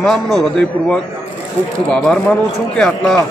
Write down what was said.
તમામનો હૃદયપૂર્વક ખૂબ ખૂબ આભાર માનું છું કે આટલા.